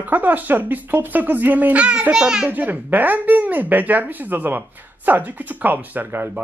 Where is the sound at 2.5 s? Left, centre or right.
Right.